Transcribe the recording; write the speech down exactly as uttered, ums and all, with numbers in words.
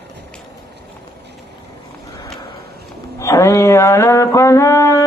Hayya 'alal falah.